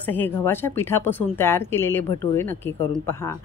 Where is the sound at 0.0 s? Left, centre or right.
Centre.